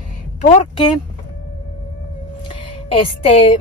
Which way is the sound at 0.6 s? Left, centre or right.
Centre.